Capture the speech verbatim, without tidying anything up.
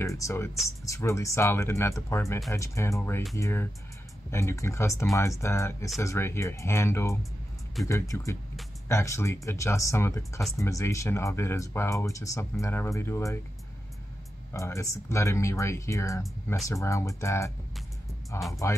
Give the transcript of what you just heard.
So it's it's really solid in that department. Edge panel right here, and you can customize that. It says right here, handle. You could you could actually adjust some of the customization of it as well, which is something that I really do like. Uh, it's letting me right here mess around with that. Uh,